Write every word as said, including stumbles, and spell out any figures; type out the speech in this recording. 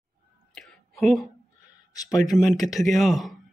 ہو سپائیڈرمین کتھے گیا؟